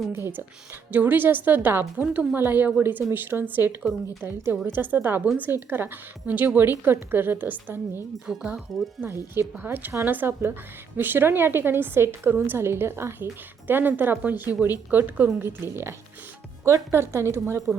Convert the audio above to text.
घ्यायचं. जेवढी जास्त दाबून तुम्हाला या वडीचं मिश्रण सेट करून घेता येईल तेवढं जास्त दाबून सेट करा, म्हणजे वडी कट करत असताना भुगा होत नाही. हे पहा, छान असं आपलं मिश्रण या ठिकाणी सेट करून झालेलं आहे. त्यानंतर आपण ही वडी कट करून घेतलेली आहे. कट करताना तुम्हाला पूर्ण